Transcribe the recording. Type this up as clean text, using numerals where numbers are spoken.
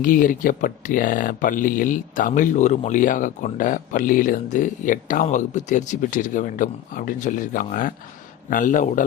அங்கீகரிக்கப்பட்ட பள்ளியில் தமிழ் ஒரு மொழியாக கொண்ட பள்ளியிலிருந்து 8ஆம் வகுப்பு தேர்ச்சி பெற்றிருக்க வேண்டும் அப்படின்னு சொல்லியிருக்காங்க. நல்ல உடல்.